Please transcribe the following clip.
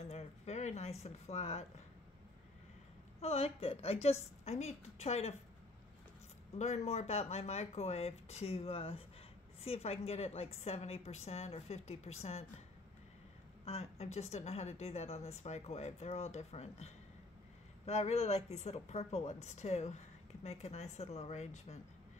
And they're very nice and flat. I liked it. I need to try to learn more about my microwave to see if I can get it like 70% or 50%. I just don't know how to do that on this microwave. They're all different. But I really like these little purple ones too. I could make a nice little arrangement.